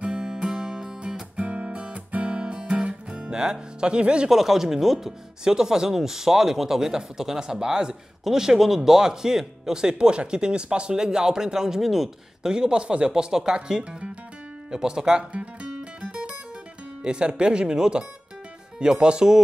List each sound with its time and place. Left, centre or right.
0.0 s music: centre
1.3 s guitar: right
4.3 s speech: centre
12.5 s speech: centre
15.3 s music: right
17.0 s speech: centre